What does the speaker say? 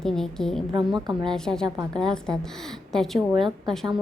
की ब्रह्मकमळाच्या ज्या पाकळ्या असतात त्याची ओळख कशामुळे?